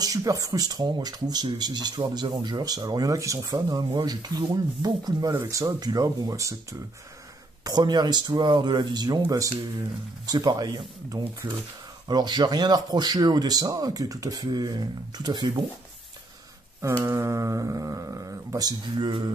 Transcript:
Super frustrant, moi je trouve, ces histoires des Avengers. Alors il y en a qui sont fans, hein, moi j'ai toujours eu beaucoup de mal avec ça. Et puis là, bon, bah, cette première histoire de la Vision, bah, c'est pareil. Donc, alors j'ai rien à reprocher au dessin, hein, qui est tout à fait bon. Bah, c'est du